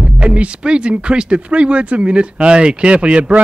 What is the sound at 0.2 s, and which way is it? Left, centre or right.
Speech, right.